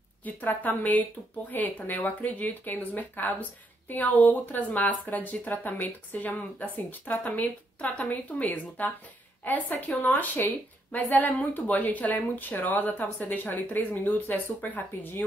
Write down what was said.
De tratamento porreta, né? Eu acredito que aí nos mercados tenha outras máscaras de tratamento que seja, assim, de tratamento, tratamento mesmo, tá? Essa aqui eu não achei, mas ela é muito boa, gente, ela é muito cheirosa, tá? Você deixa ali 3 minutos, é super rapidinho.